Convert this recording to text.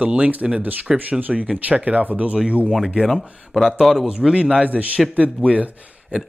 The links in the description so you can check it out for those of you who want to get them. But I thought it was really nice. They shipped it with an